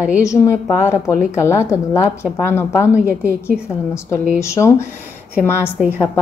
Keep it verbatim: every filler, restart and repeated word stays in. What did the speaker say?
Καθαρίζουμε πάρα πολύ καλά τα ντουλάπια πάνω πάνω, γιατί εκεί θέλω να στολίσω. Θυμάστε, είχα